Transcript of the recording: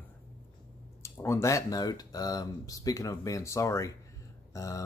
On that note, speaking of being sorry,